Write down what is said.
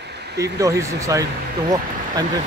Even though he's inside, the work and the